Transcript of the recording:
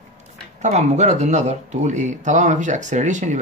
طبعا مجرد النظر تقول إيه؟ طالما مفيش acceleration يبقى.